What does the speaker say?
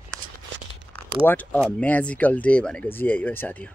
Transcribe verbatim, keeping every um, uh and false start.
What a magical day भनेको चाहिँ यही हो साथी।